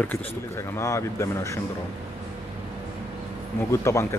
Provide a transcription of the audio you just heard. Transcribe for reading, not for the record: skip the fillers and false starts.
شركة ستوكات يا جماعة بيبدأ من 20 درهم. موجود طبعا.